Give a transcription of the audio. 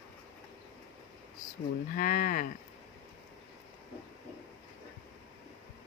05